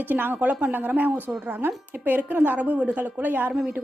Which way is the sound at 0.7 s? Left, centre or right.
Right.